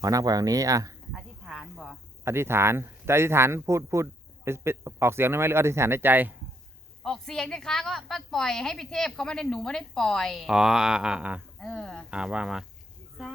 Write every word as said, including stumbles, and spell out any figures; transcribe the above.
ขอนั่งปล่อยตรงนี้อ่ะ อธิษฐานบ่ อธิษฐานแต่อธิษฐานพูดพูดเป็นเป็นออกเสียงได้ไหมหรืออธิษฐานในใจ ออกเสียงนะคะก็ปล่อยให้พี่เทพเขาไม่ได้หนูไม่ได้ปล่อย อ๋ออ่าอ่าอ่า เออ อ่าว่ามา